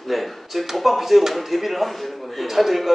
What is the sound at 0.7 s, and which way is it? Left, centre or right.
Speech, centre.